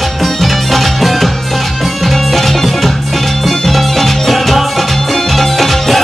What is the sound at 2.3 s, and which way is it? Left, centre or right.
Music, centre.